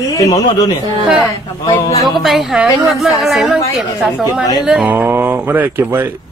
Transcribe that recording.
เป็นหมอนวดด้วยนี่ ค่ะ หนูก็ไปหานวดมั่งอะไรมั่งเก็บสะสมมาเรื่อย อ๋อไม่ได้เก็บไว้